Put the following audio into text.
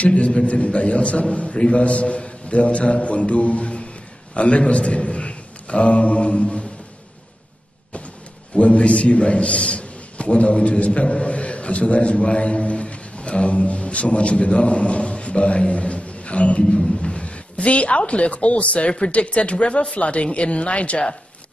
Should be expected in Bayelsa, Rivers, Delta, Ondo, and Lagos State. Will the sea rise? What are we to expect? And so that is why so much will be done by our people. The outlook also predicted river flooding in Niger.